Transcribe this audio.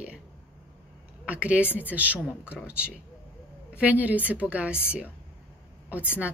A krijesnica šumom kroči. Fenjer joj se pogasio. Od sna.